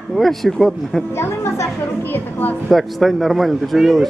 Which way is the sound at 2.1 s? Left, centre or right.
Left.